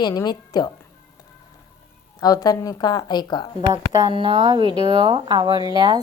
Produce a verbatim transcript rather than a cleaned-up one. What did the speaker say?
निमित्त अवतरणिका ऐका. भक्तांनो, व्हिडिओ आवडल्यास.